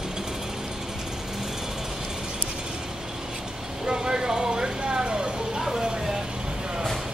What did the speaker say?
We're gonna make a hole in that or? I will, yeah.